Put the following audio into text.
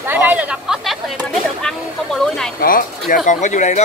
Lại đây là gặp hostess liền là mới được ăn con bò lui này. Đó, giờ còn có nhiêu đây đó.